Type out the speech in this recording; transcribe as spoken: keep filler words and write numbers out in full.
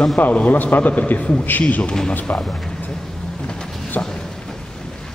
San Paolo con la spada perché fu ucciso con una spada. Sa.